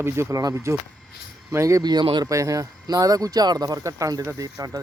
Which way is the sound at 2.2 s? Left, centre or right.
Right.